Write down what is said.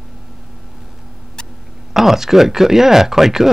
Oh, it's good. Good. Yeah, quite good.